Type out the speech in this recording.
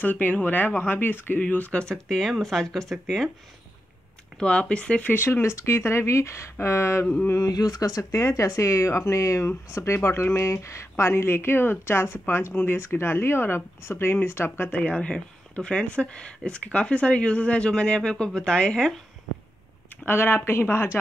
Pen हो रहा है वहाँ भी इसको यूज़ कर सकते हैं, मसाज कर सकते हैं। तो आप इससे फेशियल मिस्ट की तरह भी यूज़ कर सकते हैं। जैसे अपने स्प्रे बॉटल में पानी लेके 4 से 5 बूंदें इसकी डाली और अब स्प्रे मिस्ट आपका तैयार है। तो फ्रेंड्स, इसके काफ़ी सारे यूजेस हैं जो मैंने आपको बताए हैं। अगर आप कहीं बाहर जा